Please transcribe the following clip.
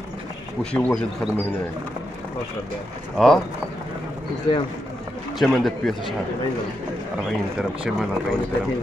كلشي واجد الخدمة هنايا. مزيان. الثمن ديال البياسه شحال؟ 40 درهم. 40 درهم، الثمن 40 درهم.